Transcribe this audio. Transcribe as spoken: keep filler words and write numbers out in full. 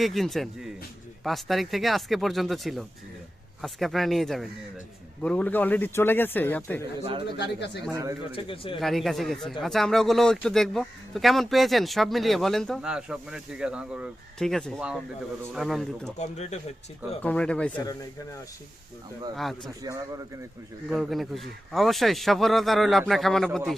কিনছেন? জি। পাঁচ তারিখ থেকে আজকে পর্যন্ত ছিল, আজকে আপনারা নিয়ে যাবেন। নিয়ে যাচ্ছি। গরুগুলোকে অলরেডি চলে গেছে ইয়াতে, গাড়ির কাছে গেছে। আচ্ছা, আমরা ওগুলো একটু দেখবো। তো কেমন পেয়েছেন সব মিলিয়ে বলেন তো? না, সব মিলে ঠিক আছে, আমার গরু ঠিক আছে, খুব আনন্দিত গরুগুলো। আনন্দিত। কম রেটে পাচ্ছি তো, কম রেটে পাইছেন। কারণ এখানে আসি। আমরা আচ্ছা। খুশি, আমরা গরু কিনে খুশি। গরু কিনে খুশি। অবশ্যই সফলতা রইল আপনার খামারের প্রতি।